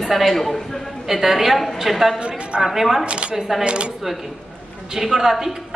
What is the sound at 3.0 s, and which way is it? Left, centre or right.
Speech, right.